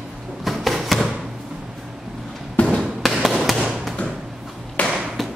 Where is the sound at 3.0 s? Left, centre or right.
Centre.